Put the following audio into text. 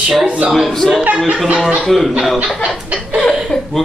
Salt that we put on our food now. We're